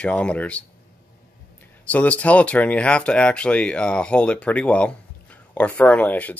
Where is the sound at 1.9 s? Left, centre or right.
Centre.